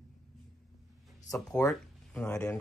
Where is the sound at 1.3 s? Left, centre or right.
Centre.